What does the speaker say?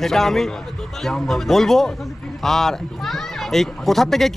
সেটা আমি বলবো। আর এই কোথা থেকে।